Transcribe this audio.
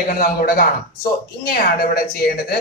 നമുക്കിവിടെ കാണാം. സോ ഇങ്ങനെയാണ് ഇവിടെ ചെയ്യേണ്ടത്.